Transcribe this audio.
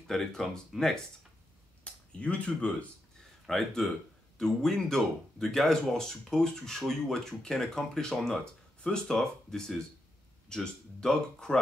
That it comes next. YouTubers, right? The window, the guys who are supposed to show you what you can accomplish or not. First off, this is just dog crap.